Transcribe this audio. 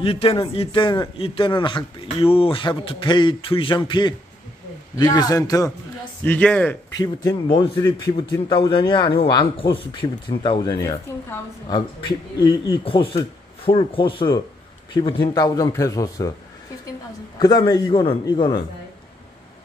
이때는 you have to pay tuition fee? Live center? Yes. 이게 15 monthly 15,000이야, 아니면 one course 15,000이야? 15,000. 아, 이 코스 full course 15,000 pesos. 15,000. 그다음에 이거는?